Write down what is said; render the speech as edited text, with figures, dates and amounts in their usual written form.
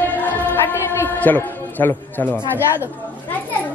चलो चलो चलो आप।